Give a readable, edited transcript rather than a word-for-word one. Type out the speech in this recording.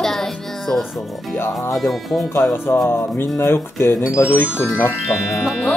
たいな。そうそう。いやー、でも今回はさ、みんな良くて年賀状1個になったね。